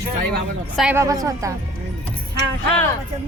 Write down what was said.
साईबाबाच होता. हा.